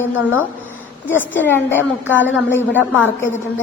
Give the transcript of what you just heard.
എന്നുള്ളൂ. ജസ്റ്റ് 2.75 നമ്മൾ ഇവിടെ മാർക്ക് ചെയ്തിട്ടുണ്ട്.